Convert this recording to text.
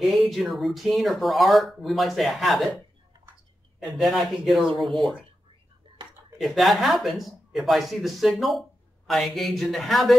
Engage in a routine, or for art, we might say a habit, and then I can get a reward. If that happens, if I see the signal, I engage in the habit.